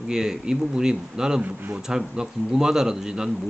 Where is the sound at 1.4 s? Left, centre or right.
Right.